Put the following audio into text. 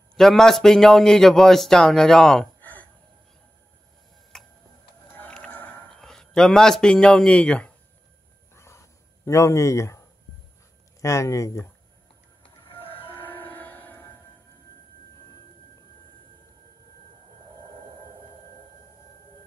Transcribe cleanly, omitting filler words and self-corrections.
There must be no need to voice down at all. There must be no need. No need. Can't need.